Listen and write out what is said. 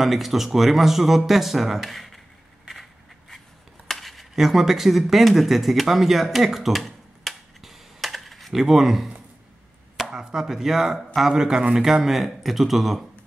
Ανοίξει το σκορ, είμαστε στο 4. Έχουμε παίξει ήδη 5 τέτοια και πάμε για έκτο. Λοιπόν, αυτά, παιδιά, αύριο κανονικά με ετούτο εδώ.